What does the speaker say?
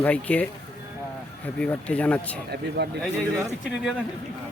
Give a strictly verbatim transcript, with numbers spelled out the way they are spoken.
ভাইকে happy birthday জানাচ্ছে। Happy birthday.